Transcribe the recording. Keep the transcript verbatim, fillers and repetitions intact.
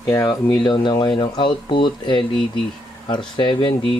Kaya umilaw na ngayon ang output L E D R seven D.